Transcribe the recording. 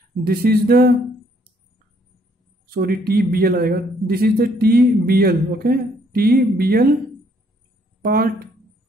This is the, sorry, TBL आएगा, this is the TBL, okay, TBL part.